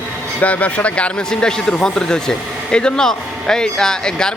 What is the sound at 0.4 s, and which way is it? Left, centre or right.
Speech, left.